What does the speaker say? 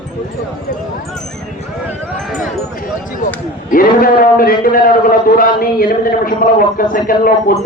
ఎనిమిదవ రౌండ్ 2000 అడుగుల దూరాన్ని 8 నిమిషముల 1 సెకండ్లో పూర్తి.